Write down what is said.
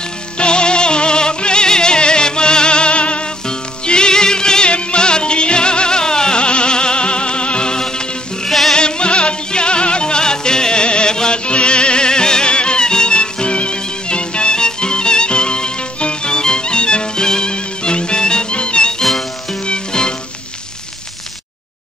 Το ρέμα κι η ρεματιά, ρεματιά κατέβασε.